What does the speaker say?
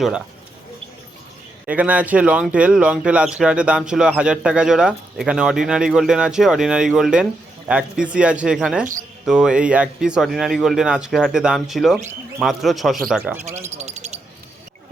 জোড়া। এখানে আছে long tail. Long tail আজকের হাটে দাম ছিল 1000 টাকা জোড়া। এখানে অর্ডিনারি গোল্ডেন আছে, অর্ডিনারি গোল্ডেন এক পিসই আছে এখানে। তো এই এক piece ordinary golden আজকের হাটে দাম ছিল মাত্র 600 টাকা।